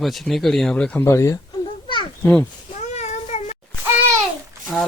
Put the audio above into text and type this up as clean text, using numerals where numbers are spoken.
પછી નીકળીએ આપણે ખંભાળીએ. આ.